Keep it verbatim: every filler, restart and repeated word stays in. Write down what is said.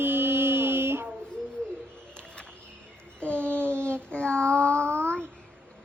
เจ็ดร้อย